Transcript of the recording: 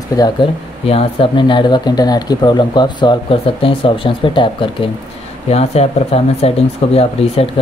पे जाकर यहाँ से अपने नेटवर्क इंटरनेट की प्रॉब्लम को आप सॉल्व कर सकते हैं इस ऑप्शन पे टैप करके। यहाँ से आप परफॉर्मेंस सेटिंग्स को भी आप रीसेट कर।